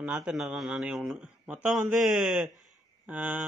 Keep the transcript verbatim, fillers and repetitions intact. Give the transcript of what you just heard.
நாற்று நடுற நாணயம் ஒன்று. மொத்தம் வந்து.